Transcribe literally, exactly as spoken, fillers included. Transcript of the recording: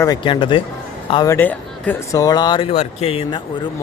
വെക്കേണ്ടത്. അവിടേക്ക് സോളാറിൽ വർക്ക് ചെയ്യുന്ന ഒരു.